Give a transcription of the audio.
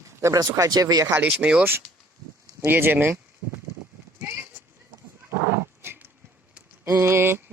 Dobra, słuchajcie, wyjechaliśmy już. Jedziemy. I